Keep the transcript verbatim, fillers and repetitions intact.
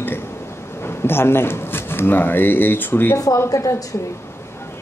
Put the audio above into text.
ধার নাই। না, এই এই ছুরি। এটা ফল কাটার ছুরি।